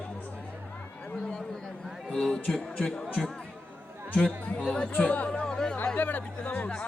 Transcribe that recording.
Hello, check, check, check, check, hello, check.